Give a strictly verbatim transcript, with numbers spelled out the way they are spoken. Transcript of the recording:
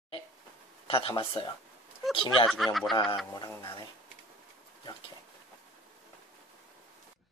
다 담았어요. 김이 아주 그냥 모락모락 나네. 이렇게.